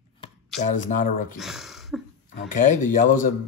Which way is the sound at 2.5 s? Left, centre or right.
Left.